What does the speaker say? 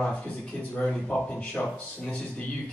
Because the kids are only popping shots, and this is the UK.